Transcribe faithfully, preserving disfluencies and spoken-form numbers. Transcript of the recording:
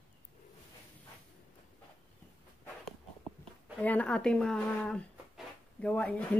Ayan ang ating mga gawain.